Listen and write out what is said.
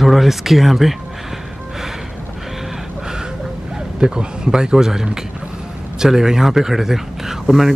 थोड़ा रिस्की है यहाँ पे। देखो बाइक हो जा रही है उनकी, चलेगा। यहाँ पे खड़े थे और मैंने।